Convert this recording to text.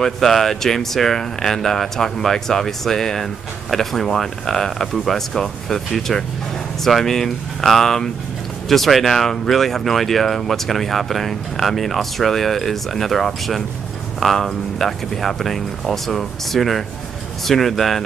With James here and talking bikes, obviously, and I definitely want a Boo bicycle for the future. So I mean, just right now, really have no idea what's going to be happening. I mean, Australia is another option that could be happening also sooner than